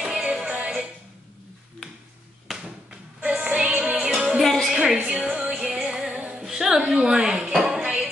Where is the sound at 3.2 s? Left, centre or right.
Right.